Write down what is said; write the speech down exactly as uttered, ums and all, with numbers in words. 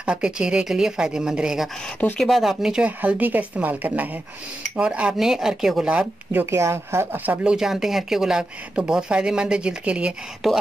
आपके चेहरे के लिए फ़ायदेमंद रहेगा। तो उसके बाद आपने जो है हल्दी का इस्तेमाल करना है और आपने अर्के गुलाब, जो कि आप सब लोग जानते हैं अर्के गुलाब तो बहुत फ़ायदेमंद है जिल्द के लिए, तो।